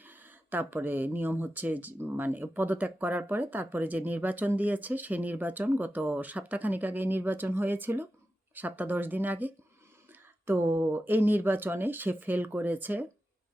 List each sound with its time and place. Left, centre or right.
0.0 s speech: right